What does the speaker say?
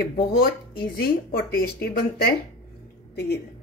बहुत इजी और टेस्टी बनता है। तो ये।